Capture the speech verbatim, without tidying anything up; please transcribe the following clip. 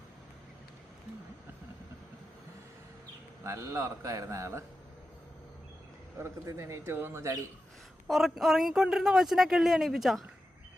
നല്ല ഉറക്കമായിരുന്നു അയാള്. ഉറക്കത്തിൽ നിന്ന് എണീറ്റ് പോകുന്നു ചാടി. ഉറ- ഉറങ്ങിക്കൊണ്ടിരുന്ന കൊച്ചിനെ കിള്ളി എണീപ്പിച്ചോ?